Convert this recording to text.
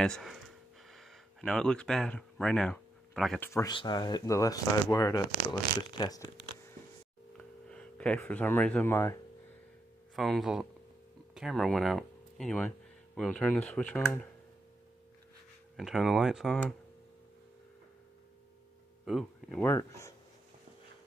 Guys, I know it looks bad right now, but I got the first side, the left side wired up, so let's just test it. Okay, for some reason my phone's camera went out. Anyway, we're going to turn the switch on and turn the lights on. Ooh, it works.